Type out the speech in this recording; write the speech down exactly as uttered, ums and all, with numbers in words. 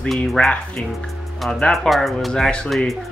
The rafting. Uh, that part was actually